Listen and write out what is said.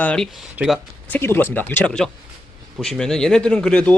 저희가 새끼도 들어왔습니다. 유채라 그러죠. 보시면은 얘네들은 그래도.